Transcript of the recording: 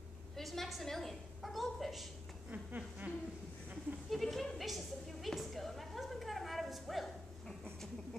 Who's Maximilian? Our goldfish. He became vicious a few weeks ago, and my husband cut him out of his will.